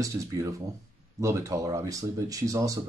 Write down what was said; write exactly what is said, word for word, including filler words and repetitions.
Just as beautiful, a little bit taller, obviously, but she's also